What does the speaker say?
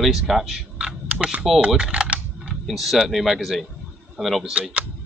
Release catch, push forward, insert new magazine, and then obviously